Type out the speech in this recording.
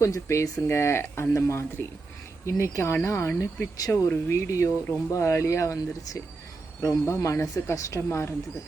கொஞ்சம் பேசுங்க அந்த மாதிரி. இன்றைக்கி ஆனால் அனுப்பிச்ச ஒரு வீடியோ ரொம்ப ஏர்லியாக வந்துருச்சு. ரொம்ப மனசு கஷ்டமாக இருந்தது.